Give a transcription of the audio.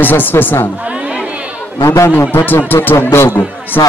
Yesu asifiwe sana. Naomba nimpate mtoto mdogo. Sawa.